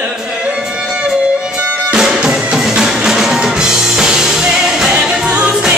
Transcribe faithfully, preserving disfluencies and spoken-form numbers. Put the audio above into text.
(no speech)